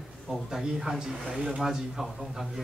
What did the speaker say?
哦，台语汉字、台语罗马字吼，拢通用。